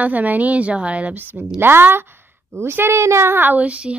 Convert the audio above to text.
80 جوهرة. يلا بسم الله، وشريناها. أول شي.